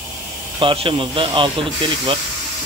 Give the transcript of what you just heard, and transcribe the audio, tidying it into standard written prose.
Parçamızda altılık delik var.